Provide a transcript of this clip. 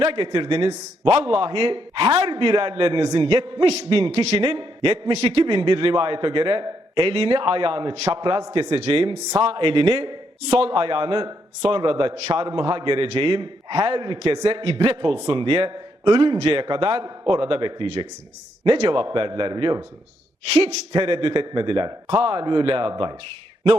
Getirdiniz. Vallahi her birerlerinizin 70 bin kişinin 72 bin bir rivayete göre elini ayağını çapraz keseceğim, sağ elini sol ayağını sonra da çarmıha gereceğim, herkese ibret olsun diye ölünceye kadar orada bekleyeceksiniz. Ne cevap verdiler biliyor musunuz? Hiç tereddüt etmediler. Kâlû lâ dayr. Ne